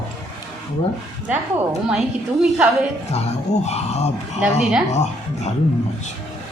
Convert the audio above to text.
এবার দেখো মাই কি তুমি খাবে। দাঁড়া, ও হা। লাভলি না? বাহ, দারুণ মাছ।